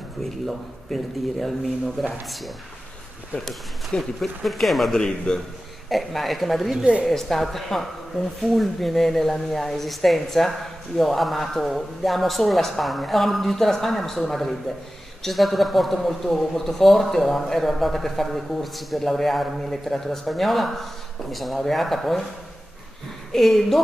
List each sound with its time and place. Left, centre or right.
0.2 s speech: centre
4.9 s a man's voice: centre
5.9 s speech: centre
6.7 s a woman's voice: centre
7.1 s speech: centre
23.3 s speech: centre